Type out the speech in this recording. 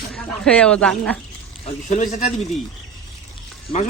হয়ে যাবো জান না। শোল মাছটা দিবি দি। মাংস।